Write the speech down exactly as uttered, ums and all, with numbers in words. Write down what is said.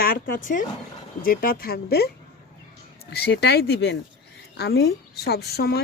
যার কাছে যেটা থাকবে সেটাই দিবেন। আমি সব সময়।